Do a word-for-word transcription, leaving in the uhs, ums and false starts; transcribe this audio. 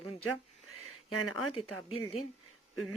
Olunca yani adeta bildiğin ölü.